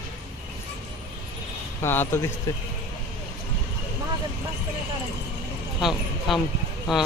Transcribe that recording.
हां, आता दिसतंय. थांब थांब. हां.